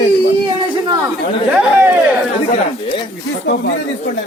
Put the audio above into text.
తీసుకోండి.